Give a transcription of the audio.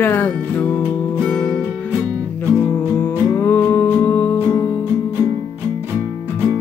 No, no.